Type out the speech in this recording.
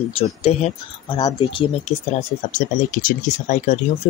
जुटते हैं। और आप देखिए मैं किस तरह से सबसे पहले किचन की सफाई कर रही हूँ, फिर।